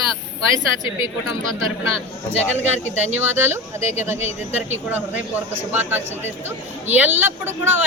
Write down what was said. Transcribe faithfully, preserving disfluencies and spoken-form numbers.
వైఎస్ఆర్సీపీ కుటుంబం తరఫున జగన్ గారికి ధన్యవాదాలు. అదేవిధంగా ఇద్దరికి కూడా హృదయపూర్వక శుభాకాంక్షలు తెలుపుతూ ఎల్లప్పుడూ కూడా.